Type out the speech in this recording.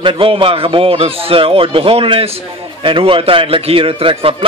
Met woonwagenbewoners ooit begonnen is en hoe uiteindelijk hier het trekvat.